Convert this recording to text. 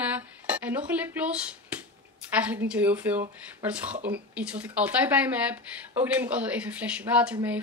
En nog een lipgloss. Eigenlijk niet zo heel veel. Maar dat is gewoon iets wat ik altijd bij me heb. Ook neem ik altijd even een flesje water mee.